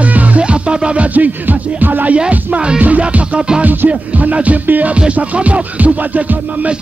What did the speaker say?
She offer her a drink and she all a yes man. She a cock up and chair and a drink beer. She come out to what they call my.